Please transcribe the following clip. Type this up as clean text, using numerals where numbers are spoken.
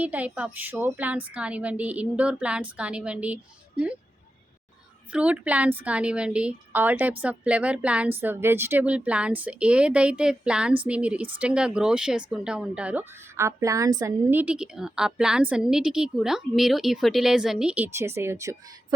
Type of show plants కానివ్వండి, indoor plants కానివ్వండి, fruit plants కానివ్వండి, all types of flower plants, vegetable plants, ఏదైతే ప్లాంట్స్ని మీరు ఇష్టంగా గ్రో చేసుకుంటూ ఉంటారో ఆ ప్లాంట్స్ అన్నిటికీ కూడా మీరు ఈ ఫర్టిలైజర్ని ఇచ్చేసేయచ్చు.